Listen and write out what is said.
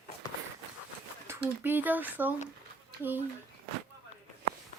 두 삐졌어. 이.